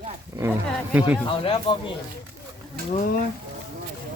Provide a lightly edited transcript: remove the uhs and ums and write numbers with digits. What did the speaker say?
เอาแล้วบ่มี โอ้ย